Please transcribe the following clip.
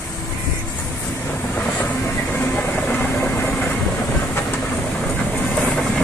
(no speech)